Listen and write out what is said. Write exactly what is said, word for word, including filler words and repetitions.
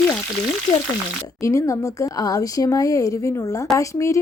കരിയാപ്പിലയും ചേർക്കുന്നുണ്ട്. ഇനി നമുക്ക് ആവശ്യമായ എരിവിനുള്ള കാശ്മീരി.